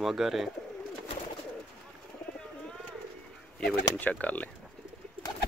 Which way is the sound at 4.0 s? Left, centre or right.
Left.